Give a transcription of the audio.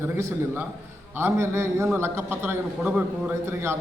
ಜರುಗಿಸಲಿಲ್ಲ. ಆಮೇಲೆ ಏನು ಲೆಕ್ಕಪತ್ರ ಏನು ಕೊಡಬೇಕು ರೈತರಿಗೆ.